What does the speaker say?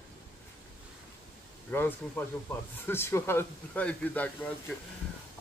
Eu am zis că îmi face o față și eu alt naibii dacă nu am zis că.